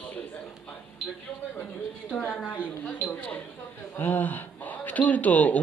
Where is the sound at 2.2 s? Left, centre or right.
Left.